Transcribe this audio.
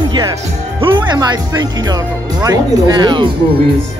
Guess who am I thinking of right now? Those 80s movies.